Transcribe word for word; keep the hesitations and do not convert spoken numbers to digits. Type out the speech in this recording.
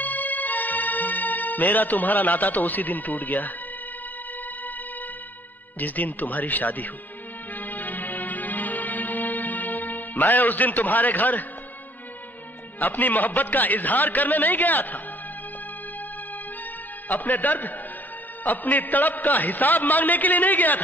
मेरा तुम्हारा नाता तो उसी दिन टूट गया जिस दिन तुम्हारी शादी हुई। मैं उस दिन तुम्हारे घर अपनी मोहब्बत का इजहार करने नहीं गया था, अपने दर्द, अपनी तड़प का हिसाब मांगने के लिए नहीं गया था।